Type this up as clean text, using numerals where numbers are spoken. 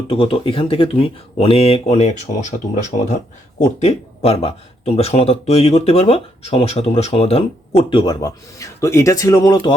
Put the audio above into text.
কত? এখান থেকে তুমি অনেক অনেক সমস্যা তোমরা সমাধান করতে পারবা, তোমরা সমাধান তৈরি করতে পারবা, সমস্যা তোমরা সমাধান করতেও পারবা। তো এটা ছিল মূলত।